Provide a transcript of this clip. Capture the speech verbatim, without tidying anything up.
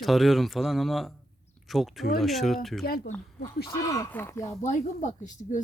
Tarıyorum falan ama çok tüylü, aşırı tüylü. Gel bana. Bakışlara bak bak ya. Baygın bakıştı göz.